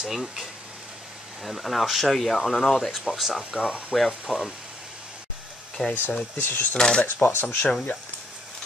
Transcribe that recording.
Sync, and I'll show you on an old Xbox that I've got where I've put them. Okay, so this is just an old Xbox I'm showing you.